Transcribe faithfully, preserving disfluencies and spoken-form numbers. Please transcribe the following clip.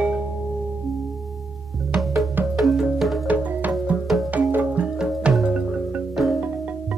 (no speech)